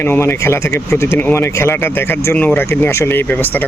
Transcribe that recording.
ওমানে খেলা থাকে প্রতিদিন। ওমানের খেলাটা দেখার জন্য ওরা কিন্তু আসলে এই ব্যবস্থাটা।